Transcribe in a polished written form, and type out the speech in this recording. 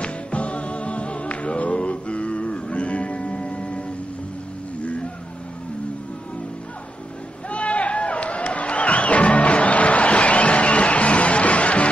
Down the river.